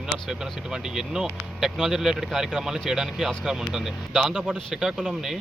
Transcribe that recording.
Webinars ఇటువంటి ఎన్నో technology related కార్యక్రమాలు చేయడానికి ఆస్కారం ఉంటుంది. దాంతోపాటు శ్రీకాకుళంని